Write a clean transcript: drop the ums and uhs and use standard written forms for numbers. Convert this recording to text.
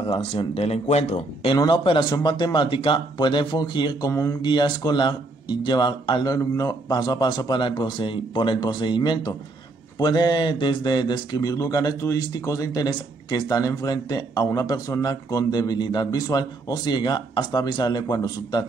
Narración del encuentro. En una operación matemática puede fungir como un guía escolar y llevar al alumno paso a paso por el procedimiento. Puede desde describir lugares turísticos de interés que están enfrente a una persona con debilidad visual o ciega hasta avisarle cuando su